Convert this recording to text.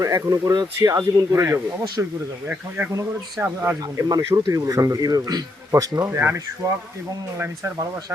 এখনো করে যাচ্ছি, আজীবন করে যাব। অবশ্যই করে যাবো, এখনো করে যাচ্ছি, আজীবন। মানে শুরু থেকে বলুন, সুন্দর। এইভাবে বলুন। প্রশ্ন। আমি সোহাগ এবং লামিসার ভালোবাসা।